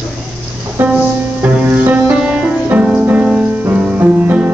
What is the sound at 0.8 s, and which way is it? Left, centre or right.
Music, right.